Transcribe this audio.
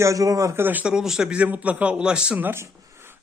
İhtiyacı olan arkadaşlar olursa bize mutlaka ulaşsınlar.